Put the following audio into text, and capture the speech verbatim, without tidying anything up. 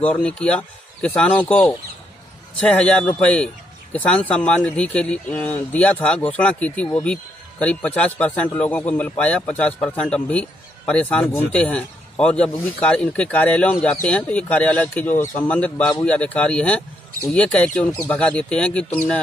गौर नहीं किया। किसानों को छः हजार रुपये किसान सम्मान निधि के लिए दिया था, घोषणा की थी, वो भी करीब पचास परसेंट लोगों को मिल पाया, पचास परसेंट हम भी परेशान घूमते हैं। और जब भी कार, इनके कार्यालयों में जाते हैं तो ये कार्यालय के जो संबंधित बाबू या अधिकारी हैं वो ये कह के उनको भगा देते हैं कि तुमने।